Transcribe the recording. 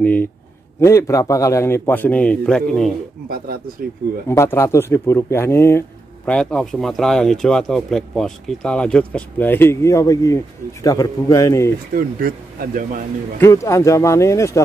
Ini berapa kali yang ini pos ini black ini? 400.000, Pak. 400.000 rupiah ini Pride of Sumatera yang hijau atau black post. Kita lanjut ke sebelah ini apa ini? Sudah berbunga ini. Itu Dut Anjamani, Pak. Dut Anjamani ini sudah